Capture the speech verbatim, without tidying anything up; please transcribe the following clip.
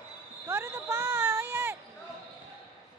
Go to the ball, Elliot.